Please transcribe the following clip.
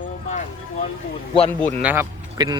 บ้านกวนบุญ กวนบุญนะครับ เป็น